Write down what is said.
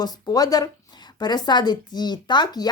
Господар пересадить її так,